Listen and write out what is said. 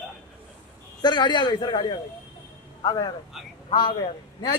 Sir गाड़ी आ गई, sir गाड़ी आ गई, आ गई, आ गई, हाँ आ गई, आ गई।